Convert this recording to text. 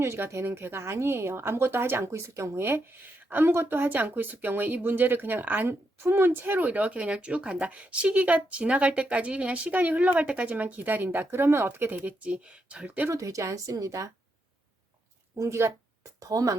유지가 되는 괘가 아니에요. 아무것도 하지 않고 있을 경우에, 아무것도 하지 않고 있을 경우에 이 문제를 그냥 안 품은 채로 이렇게 그냥 쭉 간다. 시기가 지나갈 때까지 그냥 시간이 흘러갈 때까지만 기다린다. 그러면 어떻게 되겠지? 절대로 되지 않습니다. 운기가 더